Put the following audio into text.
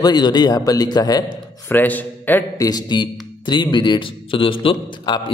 इन्होंने यहाँ पर लिखा है fresh and tasty 3 minutes. तो दोस्तों आप।